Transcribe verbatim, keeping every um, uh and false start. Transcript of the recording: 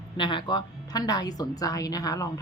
นะคะก็ท่านใดสนใจนะคะลอง